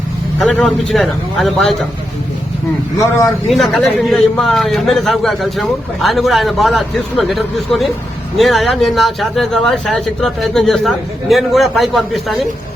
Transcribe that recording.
Collector పంపించిన ఆయన బాధ్యత. నిన్న కలెక్టర్ ఎమ్మెల్యే సాబ్ గారు కలిసినాము. ఆయన కూడా ఆయన బాధ తీసుకున్నాం, లెటర్ తీసుకొని నేను అయ్యా నేను నా చేతనైన వారికి శాయశక్తిలో ప్రయత్నం చేస్తా, నేను కూడా పైకి పంపిస్తాను.